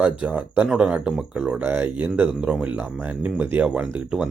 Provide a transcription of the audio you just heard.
ராஜா தன்னோட நாட்டு மக்களோட எந்த தொந்தரவும் இல்லாமல் நிம்மதியாக வாழ்ந்துக்கிட்டு.